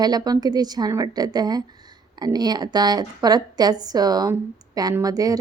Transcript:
खायला पण किती छान वाटत आहे. आणि आता परत त्याच पॅनमध्ये.